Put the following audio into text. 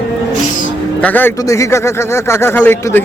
কাকা একটু দেখি, কাকা কাকা কাকা খালি একটু দেখি।